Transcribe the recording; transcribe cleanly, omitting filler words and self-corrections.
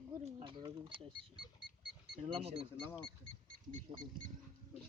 18 KG 400। এটা লম্বা। লম্বা। 20।